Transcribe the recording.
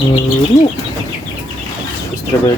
Ну, щось треба.